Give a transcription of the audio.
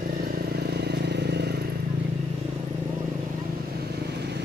(no speech)